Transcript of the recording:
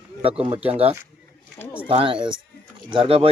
ముఖ్యంగా జరగబోయే.